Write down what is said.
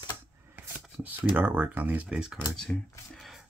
Some sweet artwork on these base cards here.